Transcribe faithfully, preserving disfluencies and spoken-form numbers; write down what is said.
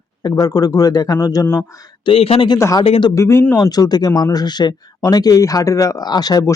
একবার করে ঘুরে দেখানোর জন্য। তো এখানে কিন্তু হাটে কিন্তু বিভিন্ন অঞ্চল থেকে মানুষ আসে, অনেকে এই হাটের আশায় বসে।